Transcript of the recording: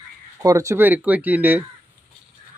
കുറച്ച് പെരുക്ക് പറ്റിയിട്ടുണ്ട്.